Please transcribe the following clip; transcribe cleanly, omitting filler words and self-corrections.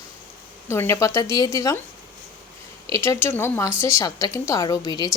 ধনিয়া পাতা দিয়ে দিলাম। এটার জন্য মাছের স্বাদটা কিন্তু আরও বেড়ে যায়।